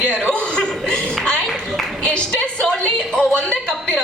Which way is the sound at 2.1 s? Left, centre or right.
Left.